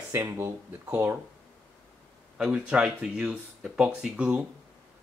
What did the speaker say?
Assemble the core. I will try to use epoxy glue.